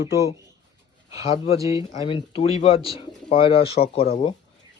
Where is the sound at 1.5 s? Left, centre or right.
Centre.